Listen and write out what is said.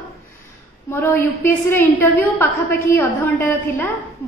ମୋର ୟୁପିଏସ୍ସିର ଇଣ୍ଟରଭ୍ୟୁ ପାଖାପାଖି ଅଧଘଣ୍ଟାର ଥିଲା।